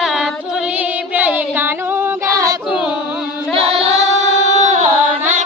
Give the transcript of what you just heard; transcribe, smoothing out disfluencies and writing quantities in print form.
थुली ब्याइ कानुगा कुण्डल।